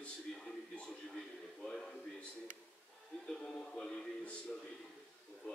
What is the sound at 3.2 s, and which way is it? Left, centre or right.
Music, centre.